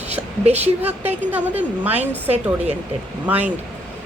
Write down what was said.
বেশিরভাগটাই কিন্তু আমাদের mindset oriented, mind.